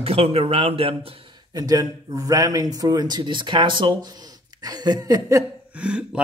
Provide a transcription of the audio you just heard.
Going around them and then ramming through into this castle.